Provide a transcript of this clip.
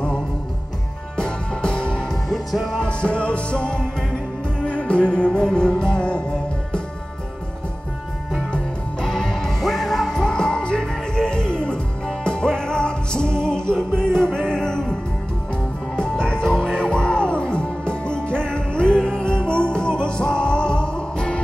We tell ourselves so many, many, many, many lies. When our pawns in any game, when I choose the bigger man, there's only one who can really move us all.